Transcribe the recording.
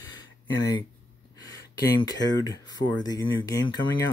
And a game code for the new game coming out.